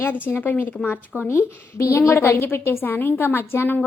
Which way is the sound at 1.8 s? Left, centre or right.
Left.